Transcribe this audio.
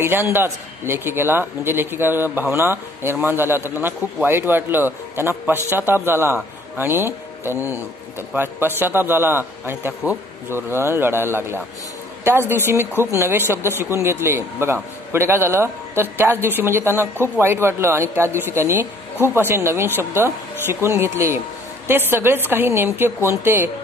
पहिल्यांदाच लेखिकेला म्हणजे लेखिका भावना निर्माण झाल्या होत्या. त्यांना खूप वाईट वाटलं, त्यांना पश्चाताप झाला आणि त्या खूप जोरात रडायला लागल्या. त्याच दिवशी मी खूप नवे शब्द शिकून घेतले. बघा, पुढे काय झालं, तर त्याच दिवशी म्हणजे त्यांना खूप वाईट वाटलं आणि त्याच दिवशी त्यांनी खूप असे नवीन शब्द शिकून घेतले. ते सगळेच काही नेमके कोणते?